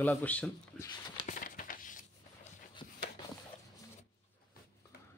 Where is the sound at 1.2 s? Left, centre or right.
Left.